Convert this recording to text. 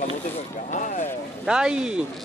Dai!